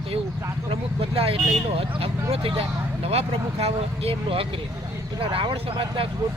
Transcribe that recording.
એવું પ્રમુખ બદલાય એટલે એનો હક પૂરો થઈ જાય, નવા પ્રમુખ આવે એ એમનો હક રહે. એટલે રાવળ સમાજના.